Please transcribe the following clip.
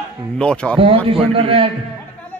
9-4। बहुत ही सुंदर रेड।